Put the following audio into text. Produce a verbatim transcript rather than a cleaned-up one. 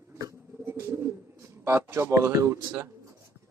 বাচ্চা বড় হয়ে উঠছে।